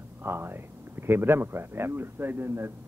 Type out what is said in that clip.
I became a Democrat after. You would say then that